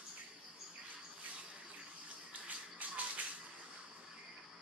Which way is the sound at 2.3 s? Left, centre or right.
Right.